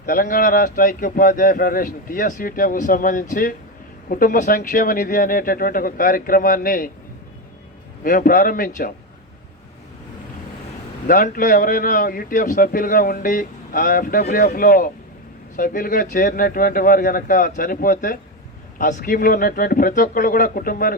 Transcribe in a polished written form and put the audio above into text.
తెలంగాణ రాష్ట్ర ఐక్యోపాధ్యాయ federation TSUTF సంబంధించి కుటుంబ సంక్షేమ నిధి అనేటటువంటి ఒక కార్యక్రమాన్ని మేము ప్రారంభించాం. దాంట్లో ఎవరైనా యూటీఎఫ్ సభ్యులుగా ఉండి ఆ ఎఫ్డబ్ల్యూఎఫ్లో సభ్యులుగా చేరినటువంటి వారు కనుక చనిపోతే ఆ స్కీమ్లో ఉన్నటువంటి ప్రతి ఒక్కళ్ళు కూడా కుటుంబానికి.